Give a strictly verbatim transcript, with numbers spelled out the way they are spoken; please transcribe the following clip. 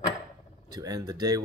To end the day.